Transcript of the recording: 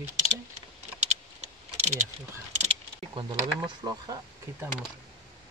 16 y aflojamos. Y cuando la vemos floja, quitamos.